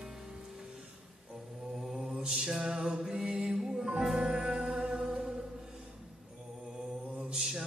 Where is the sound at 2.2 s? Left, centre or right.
Centre.